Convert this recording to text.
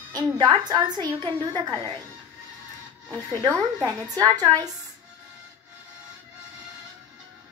In dots also you can do the coloring. And if you don't, then it's your choice.